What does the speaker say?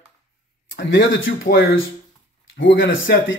And they're the two players who are going to set the